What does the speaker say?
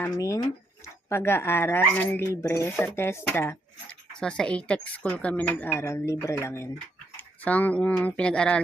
Aming pag-aaral ng libre sa TESDA. So, sa ATEC school kami nag-aral, libre lang yun. So, ang pinag-aralan